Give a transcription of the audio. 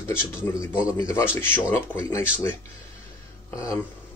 Signature doesn't really bother me. They've actually shone up quite nicely.